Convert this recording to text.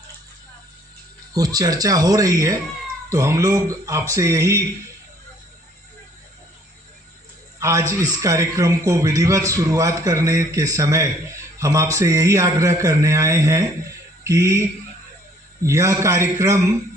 कुछ चर्चा हो रही है, तो हम लोग आपसे यही आज इस कार्यक्रम को विधिवत शुरुआत करने के समय हम आपसे यही आग्रह करने आए हैं कि यह कार्यक्रम।